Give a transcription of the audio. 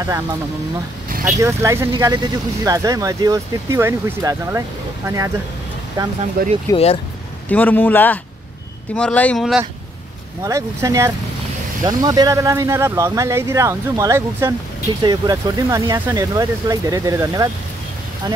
त आमामामा आज जे होस् लाइसेन्स निकालेँ, त्यो चाहिँ खुसी भएको छ है म। जे होस् त्यति भयो नि खुसी भएको छ मलाई। अनि आज कामसाम गरियो के हो यार, तिमीहरू मुला, तिमीहरूलाई मुला मलाई घुक्छन् यार। झन् म बेला बेलामा यिनीहरूलाई भ्लगमा ल्याइदिरहेको हुन्छु, मलाई घुक्छन्। ठिक छ, यो कुरा छोडिदिउँ। अनि यहाँसम्म हेर्नुभयो त्यसको लागि धेरै धेरै धन्यवाद। अनि।